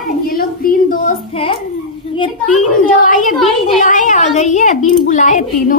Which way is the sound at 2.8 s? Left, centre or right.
Left.